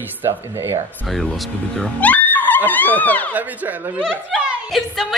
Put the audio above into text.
Stuff in the air. Are you lost, baby girl? Let me try, let me try. If someone